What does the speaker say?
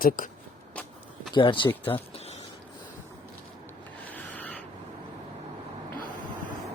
Gerçekten.